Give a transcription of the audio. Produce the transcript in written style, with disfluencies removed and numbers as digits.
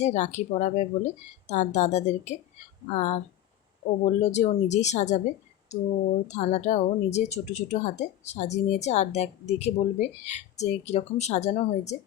রাখি পরাবে বলে তার দাদাদেরকে। আর ও বলল যে ও নিজেই সাজাবে, তো থালাটা ও নিজে ছোটো ছোটো হাতে সাজিয়ে নিয়েছে। আর দেখে বলবে যে কীরকম সাজানো হয়েছে।